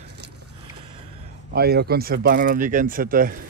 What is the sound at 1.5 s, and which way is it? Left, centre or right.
A man's voice, right.